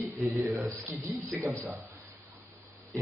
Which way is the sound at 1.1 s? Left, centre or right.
Right.